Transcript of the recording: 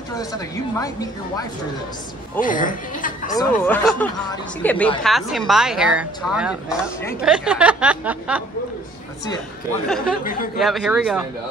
Throw this out there. You might meet your wife through this. Ooh. Some freshman hotties You could be passing by here. Yep. That's it. Yep, here we go.